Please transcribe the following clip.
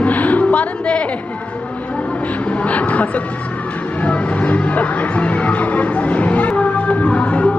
빠른데. 가속.